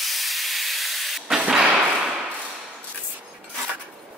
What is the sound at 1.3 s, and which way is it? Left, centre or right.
Thump, right.